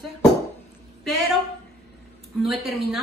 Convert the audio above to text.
Pero no he terminado.